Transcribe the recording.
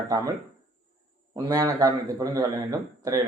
காட்டாமல் உண்மையான காரணத்தை புரிந்து கொள்ள வேண்டும். திரையில்.